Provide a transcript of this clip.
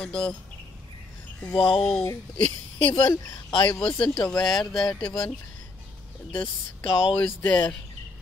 The wow, even I wasn't aware that even this cow is there.